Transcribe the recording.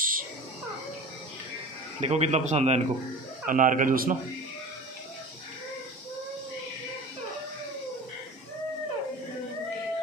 देखो कितना पसंद है इनको अनार का जूस ना।